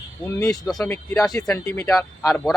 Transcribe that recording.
19.83 centimetre. আর।